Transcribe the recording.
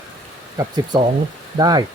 กับ 12 ได้